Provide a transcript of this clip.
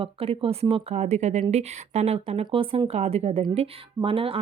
ఒక్కరి కోసమో కాదు కదండి, తన తన కోసం కాదు కదండి, మన.